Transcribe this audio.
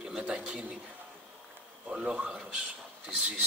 Και μετακίνη ολόχαρος τη ζήσει.